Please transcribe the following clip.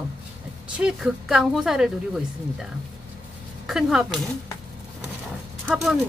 최극강 호사를 누리고 있습니다. 큰 화분. 화분.